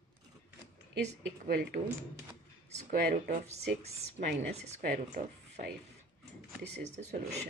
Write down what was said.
Is equal to square root of 6 minus square root of 5. This is the solution.